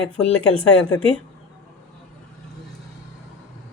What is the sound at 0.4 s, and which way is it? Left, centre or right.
Speech, left.